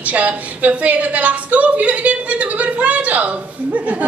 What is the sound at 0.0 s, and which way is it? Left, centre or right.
A woman's voice, right.